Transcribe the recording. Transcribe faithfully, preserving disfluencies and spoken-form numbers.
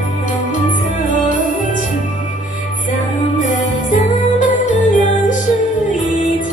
走近，咱们咱们俩是一。